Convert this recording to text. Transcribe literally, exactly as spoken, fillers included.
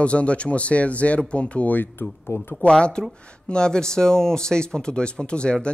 Usando o Atmosphere zero ponto oito ponto quatro na versão seis ponto dois ponto zero da